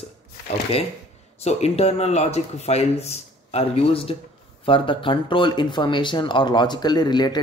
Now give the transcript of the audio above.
Okay, so internal logic files are used for the control information or logically related.